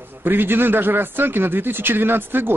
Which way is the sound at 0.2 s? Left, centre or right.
Right.